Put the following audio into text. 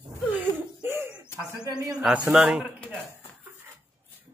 हसदे नहीं होंदा। हस्सना नहीं।